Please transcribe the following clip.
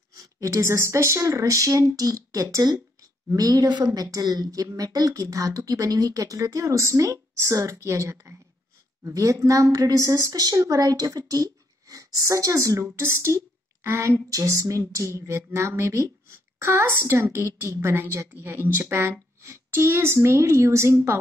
It is a special Russian tea kettle made of a metal. ये metal की, धातु की बनी हुई केटल रहती है और उसमें सर्व किया जाता है। Vietnam produces special variety of a tea such as lotus tea and jasmine tea. Vietnam में भी खास ढंग की टी बनाई जाती है। In Japan, tea is made using